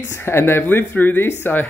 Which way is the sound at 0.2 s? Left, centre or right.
Left.